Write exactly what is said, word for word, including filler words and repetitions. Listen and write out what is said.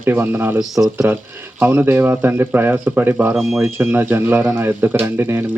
వందనాలు, స్తోత్రాలు. అవును దేవా తండ్రి, ప్రయాసపడి భారం మోయిచున్న జనులారా, నా యొద్దకు రండి, నేను.